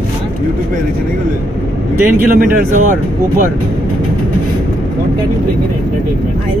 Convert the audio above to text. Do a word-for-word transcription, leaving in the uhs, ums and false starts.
युट्युबमा हेरेको छैन कि उसले? टेन किलोमीटर्स और ऊपर। What can you bring in entertainment? I.